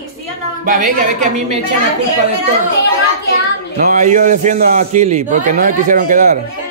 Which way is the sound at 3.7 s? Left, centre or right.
Right.